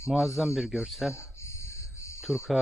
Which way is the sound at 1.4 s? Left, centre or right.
Left.